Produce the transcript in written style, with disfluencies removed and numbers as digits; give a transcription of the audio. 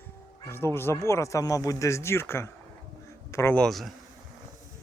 Вздовж забора там, мабуть, десь дірка пролазить.